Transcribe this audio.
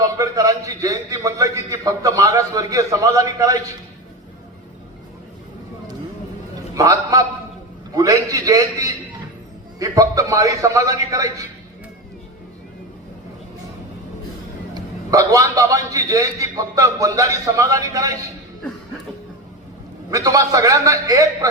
आंबेडकरांची जयंती म्हणलं की ती फक्त मागासवर्गीय समाजाने करायची. महात्मा फुलेंची जयंती ही फक्त माळी समाजाने करायची. भगवान बाबांची जयंती फक्त वंजारी समाजाने करायची. मी तुम्हा सगळ्यांना एक प्रश्न.